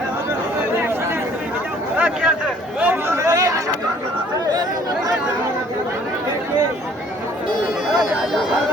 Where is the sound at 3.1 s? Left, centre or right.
Right.